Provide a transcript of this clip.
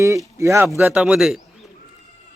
या अपघातामध्ये.